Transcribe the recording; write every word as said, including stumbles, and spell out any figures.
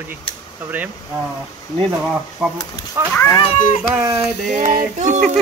जी इब्राहिम। हां, नहीं लगा पापा। Happy birthday.